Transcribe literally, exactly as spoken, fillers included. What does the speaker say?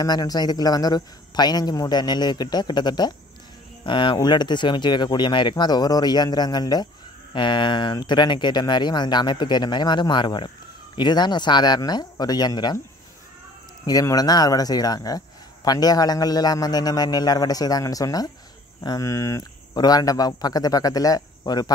மாதிரி சொன்னால் இதுக்குள்ளே வந்து ஒரு பதினஞ்சு மூட்டை நெல் கிட்ட கிட்டத்தட்ட உள்ளெடுத்து சேமித்து வைக்கக்கூடிய மாதிரி இருக்கும். அது ஒவ்வொரு ஒரு இயந்திரங்களோட திறனுக்கு ஏற்ற மாதிரியும் அதன் அமைப்புக்கு ஏற்ற மாதிரியும் அது மாறுபடும். இதுதான் சாதாரண ஒரு இயந்திரம். இதன் மூலம் தான் அறுவடை செய்கிறாங்க. பண்டைய காலங்களெல்லாம் வந்து என்ன மாதிரி நெல் அறுவடை செய்தாங்கன்னு சொன்னால், ஒரு வாரம் பக்கத்து பக்கத்தில் ஒரு.